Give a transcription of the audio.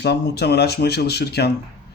Muhtemel açmaya çalışırken.